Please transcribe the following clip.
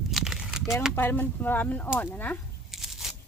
แกะลงไปมันเวลามันอ่อนนะ